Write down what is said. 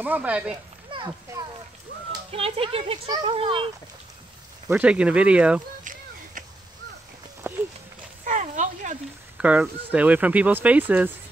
Come on, baby. Can I take your picture, Carly? We're taking a video. Oh, yeah. Carl, stay away from people's faces.